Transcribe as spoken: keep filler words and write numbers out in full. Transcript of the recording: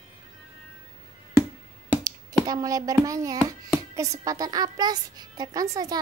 Kita mulai bermain ya. Kesempatan A plus, tekan secara.